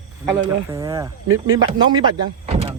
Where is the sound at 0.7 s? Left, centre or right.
Centre.